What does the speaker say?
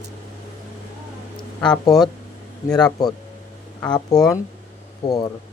আপদ নিরাপদ, আপন পর।